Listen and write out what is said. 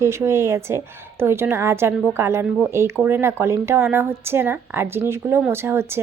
শেষ হয়ে গেছে, তো ওই জন্য আজ আনবো কাল আনবো এই করে না কলিনটাও আনা হচ্ছে না, আর জিনিসগুলোও মোছা হচ্ছে।